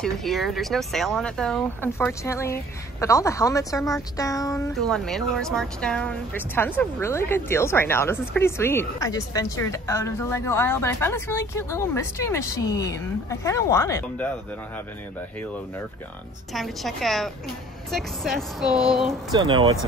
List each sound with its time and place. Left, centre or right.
0.0 s speech: centre
16.5 s speech: centre
19.3 s speech: centre